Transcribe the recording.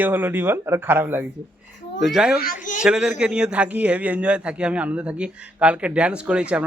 হলো নি বল, আর খারাপ লাগছে। তো যাই হোক, ছেলেদেরকে নিয়ে থাকি, হেভি এনজয় থাকি, আমি আনন্দে থাকি। কালকে ড্যান্স করেছি আমরা।